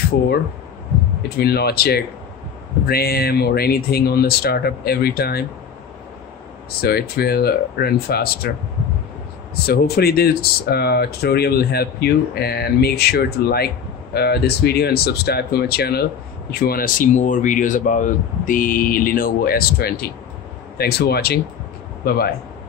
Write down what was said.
4. It will not check RAM or anything on the startup every time, so it will run faster. So hopefully this tutorial will help you, and make sure to like this video and subscribe to my channel if you want to see more videos about the Lenovo S20. Thanks for watching. Bye bye.